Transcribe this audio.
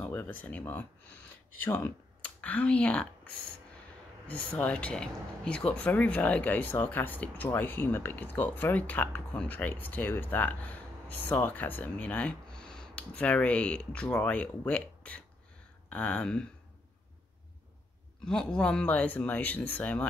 Not with us anymore. Sure, how he acts in society. He's got very Virgo sarcastic, dry humour, but he's got very Capricorn traits too, with that sarcasm, you know. Very dry wit. Not run by his emotions so much.